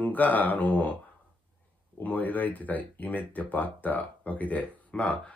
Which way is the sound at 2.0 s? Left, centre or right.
Left.